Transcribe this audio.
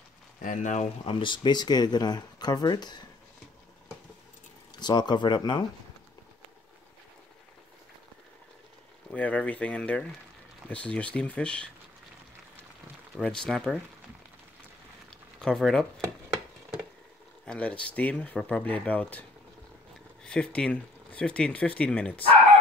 And now I'm just basically gonna cover it. It's all covered up now. We have everything in there. This is your steamed fish, red snapper. Cover it up and let it steam for probably about 15 minutes.